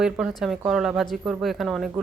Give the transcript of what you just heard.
এরপর হচ্ছে আমি করলা ভাজি করব। এখানে অনেকগুলো।